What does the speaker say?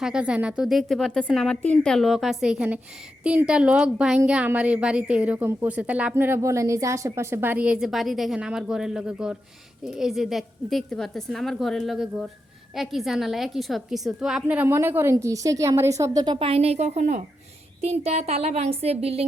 থাকা যায় না। তো দেখতে পারতেছেন আমার তিনটা লক আছে এখানে, তিনটা লক ভাঙ্গা আমার এই বাড়িতে এরকম করছে। তাহলে আপনারা বলেন, এই যে আশেপাশে বাড়ি, এই যে বাড়ি দেখেন আমার ঘরের লগে ঘর, এই যে দেখতে পারতেছেন আমার ঘরের লগে ঘর, একই জানালা, একই সব কিছু। তো আপনারা মনে করেন কি সে কি আমার এই শব্দটা পায় নাই কখনো? তিনটা তালা ভাঙছে বিল্ডিং।